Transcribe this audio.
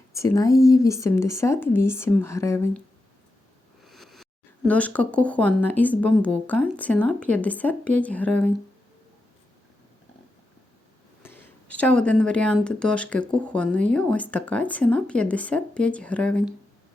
Ціна її 88 гривень. Дошка кухонна із бамбука, ціна 55 гривень. Ще один варіант дошки кухонної, ось така, ціна 55 гривень.